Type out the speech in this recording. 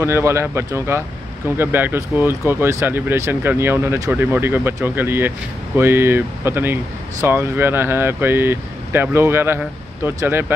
होने वाला है बच्चों का, क्योंकि back to school को कोई सेलिब्रेशन करनी है उन्होंने छोटी मोटी कोई बच्चों के लिए, कोई पता नहीं सॉन्ग्स वगैरह हैं, कोई टैबलो वगैरह हैं। तो चलें।